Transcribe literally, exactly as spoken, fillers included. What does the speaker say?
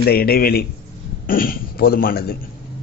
இந்த இடைவெளி போதுமானது.